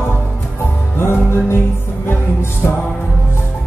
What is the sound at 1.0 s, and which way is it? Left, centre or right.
Music, left.